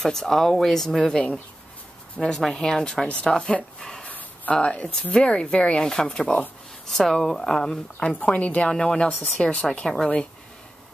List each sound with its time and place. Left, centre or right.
0.0 s speech: centre
3.8 s a sound: centre
4.1 s a sound: left
5.1 s speech: left
8.4 s speech: left
8.6 s speech: centre